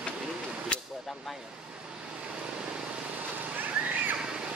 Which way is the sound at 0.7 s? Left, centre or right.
Left.